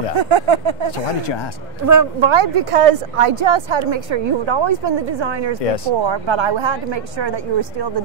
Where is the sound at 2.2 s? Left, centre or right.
Right.